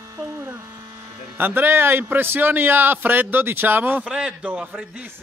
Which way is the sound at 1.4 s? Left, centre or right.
Right.